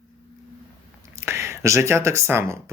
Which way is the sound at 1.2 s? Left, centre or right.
Right.